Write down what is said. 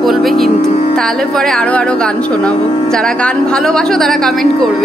বলবে কিন্তু, তাহলে পরে আরো আরো গান শোনাবো। যারা গান ভালোবাসো তারা কমেন্ট করবে।